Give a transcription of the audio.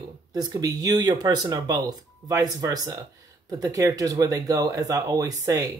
This could be you, your person, or both. Vice versa. Put the characters where they go, as I always say.